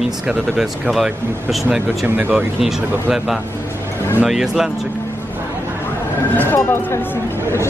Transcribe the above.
Miska, do tego jest kawałek pysznego, ciemnego, ichniejszego chleba. No i jest lunchik. About Helsinki.